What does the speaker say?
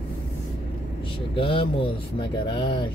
Chegamos na garagem.